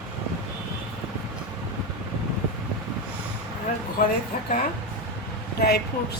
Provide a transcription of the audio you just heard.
আর ঘরে থাকা dry fruits.